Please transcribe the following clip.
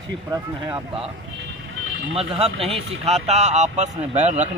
अच्छी प्रश्न है आपका। मजहब नहीं सिखाता आपस में बैर रखना।